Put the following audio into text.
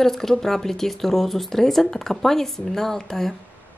Расскажу про плетистую розу Стрейзанд от компании «Семена Алтая».